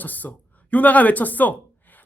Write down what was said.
요나가 외쳤어.